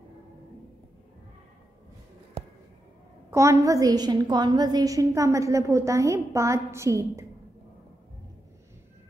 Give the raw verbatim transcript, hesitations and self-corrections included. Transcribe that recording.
Conversation, conversation का मतलब होता है बातचीत।